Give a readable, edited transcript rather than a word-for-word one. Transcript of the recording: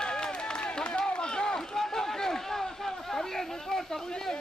¡Bajá, bajá! ¡Bajen! Está bien, no importa, muy bien.